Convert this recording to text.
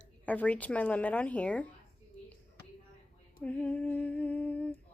I've reached my limit on here.